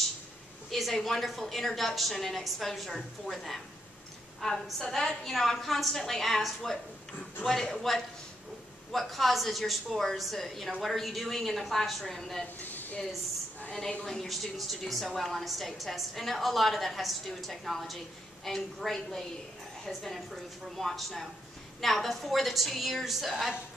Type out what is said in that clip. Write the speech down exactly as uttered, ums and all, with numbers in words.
Is a wonderful introduction and exposure for them. Um, so that, you know, I'm constantly asked what, what, what, what causes your scores, uh, you know, what are you doing in the classroom that is enabling your students to do so well on a state test? And a lot of that has to do with technology and greatly has been improved from WatchKnow. Now, before the two years, I've